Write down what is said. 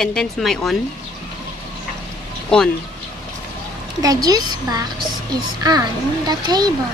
Sentence may on? On. The juice box is on the table.